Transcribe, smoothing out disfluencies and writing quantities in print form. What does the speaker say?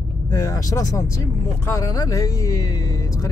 10 سنتيم مقارنة لهي.